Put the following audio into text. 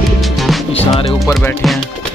सारे ऊपर बैठे हैं।